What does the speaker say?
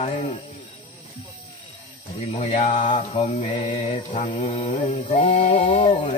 Hin. Rimoya kome thang.